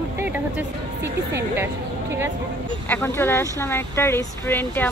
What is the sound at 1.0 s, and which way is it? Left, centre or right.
Speech, right.